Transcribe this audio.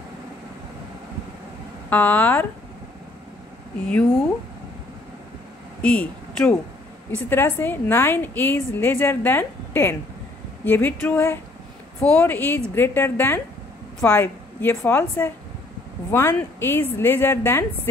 RUE, true. इसी तरह से 9 is lesser than 10, ये भी ट्रू है। 4 is greater than 5, ये फॉल्स है। 1 is lesser than